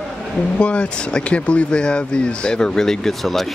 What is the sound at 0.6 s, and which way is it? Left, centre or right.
Speech, left.